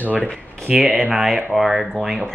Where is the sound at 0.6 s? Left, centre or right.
Right.